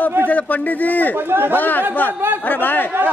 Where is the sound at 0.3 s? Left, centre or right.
Left.